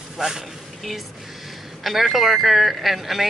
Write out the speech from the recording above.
Love him. He's a miracle worker and amazing.